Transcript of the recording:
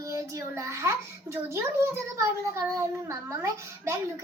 নিয়ে যেও না। হ্যাঁ, যদিও নিয়ে যেতে পারবে না, কারণ আমি মাম্মামের ব্যাগ লুকিয়ে।